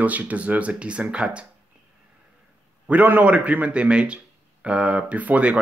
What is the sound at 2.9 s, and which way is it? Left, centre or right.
Speech, right.